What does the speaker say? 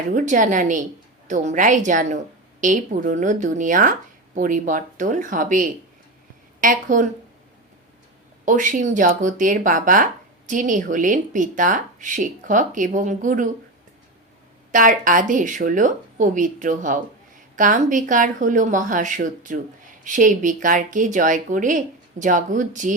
কারুর জানা নেই, তোমরাই জানো এই পুরনো দুনিয়া পরিবর্তন হবে। এখন অসীম জগতের বাবা, যিনি হলেন পিতা, শিক্ষক এবং গুরু, তার আদেশ হলো পবিত্র হও। কাম বিকার হলো মহাশত্রু, সেই বিকারকে জয় করে জগৎ।